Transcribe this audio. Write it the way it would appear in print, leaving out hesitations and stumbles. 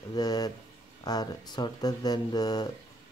that are shorter than the